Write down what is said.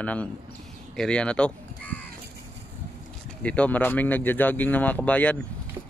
Ng area na to. Dito maraming nagja-jogging na mga kabayan.